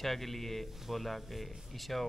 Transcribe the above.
ईशा के लिए बोला कि ईशा।